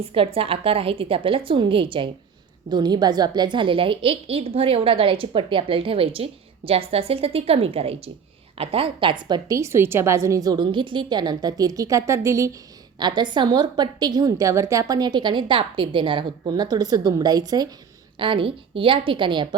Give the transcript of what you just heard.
स्कर्टचा आकार आहे तिथे आपल्याला चून घ्यायची आहे. दोन्ही बाजू आपल्या झालेल्या आहे. एक ईदभर एवढा गळ्याची पट्टी आपल्याला ठेवायची, जास्त असेल तर ती कमी करायची. आता काचपट्टी सुईच्या बाजूने जोडून घेतली, त्यानंतर तिरकी कातर दिली. आता समोर पट्टी घेऊन त्यावरती आपण या ठिकाणी दाब टीप देणार आहोत. पुन्हा थोडंसं दुमडायचं आहे आणि या ठिकाणी आपण.